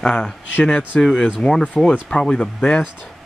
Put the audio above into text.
Shin-Etsu is wonderful. It's probably the best